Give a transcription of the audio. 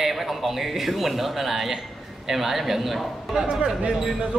Em ấy không còn yêu của mình nữa nên là em đã chấp nhận rồi. Nhìn.